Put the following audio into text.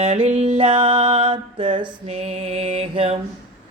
ില്ലാത്ത സ്നേഹം.